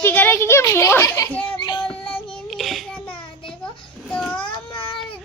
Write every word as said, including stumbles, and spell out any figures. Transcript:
কি মন লাগে নিশানা দেখো তোমার।